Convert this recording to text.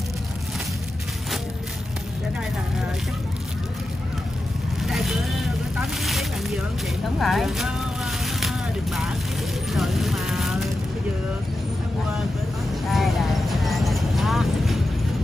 Ở đây là chắc đây cửa 8 9 ký là dừa không chị? Đúng rồi. Dừa nó được bả rồi nhưng mà bây giờ nó mua cửa 8. Đây là đó.